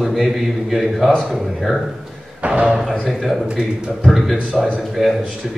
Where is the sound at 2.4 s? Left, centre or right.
Centre.